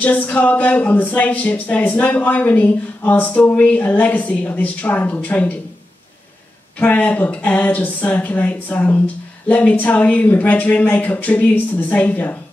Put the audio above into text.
Just cargo on the slave ships, there is no irony, our story a legacy of this triangle trading. Prayer book air just circulates and let me tell you, my brethren make up tributes to the Saviour.